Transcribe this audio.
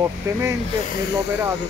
Fortemente nell'operato.